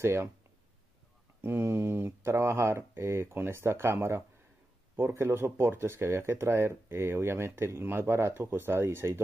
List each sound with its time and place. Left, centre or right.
0.0 s speech: right
1.4 s speech: right